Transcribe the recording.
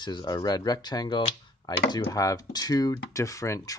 This is a red rectangle. I do have two different